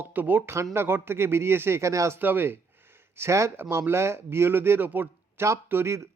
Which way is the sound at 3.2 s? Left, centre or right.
Right.